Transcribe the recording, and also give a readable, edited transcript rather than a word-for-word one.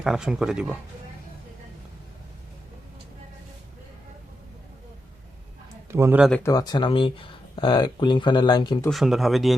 Connection করে দিব। তো বন্ধুরা দেখতে পাচ্ছেন আমি কুলিং ফ্যানের লাইন কিন্তু সুন্দরভাবে দিয়ে